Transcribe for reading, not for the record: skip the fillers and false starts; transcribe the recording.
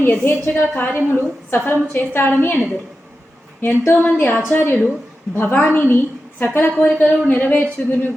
యథేచ్ఛగా కార్యములు సఫలము చేస్తాడని అనెదరు. ఎంతోమంది ఆచార్యులు భవానీని సకల కోరికలు నెరవేర్చుదును.